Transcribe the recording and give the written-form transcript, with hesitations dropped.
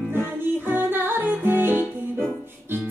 なに離れていても。